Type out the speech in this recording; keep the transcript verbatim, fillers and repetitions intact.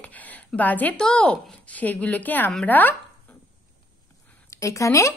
বাজে তো সেগুলোকে আমরা এখানে।